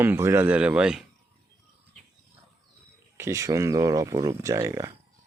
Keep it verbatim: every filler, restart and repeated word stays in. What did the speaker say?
মন ভইরা যায় রে ভাই, কি সুন্দর অপরূপ জায়গা।